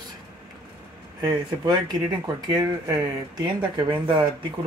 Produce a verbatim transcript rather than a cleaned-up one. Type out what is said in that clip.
Eh, se puede adquirir en cualquier eh, tienda que venda artículos.